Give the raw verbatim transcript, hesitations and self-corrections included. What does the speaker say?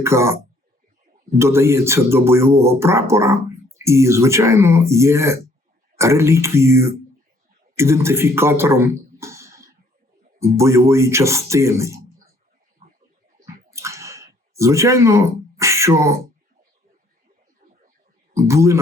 Яка додається до бойового прапора і, звичайно, є реліквією, ідентифікатором бойової частини. Звичайно, що були.